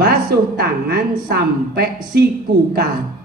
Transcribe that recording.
Basuh tangan sampai siku.